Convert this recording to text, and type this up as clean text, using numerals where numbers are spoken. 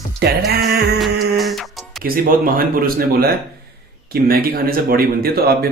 किसी बहुत महान पुरुष ने बोला है कि मैगी खाने से बॉडी बनती है, तो आप भी।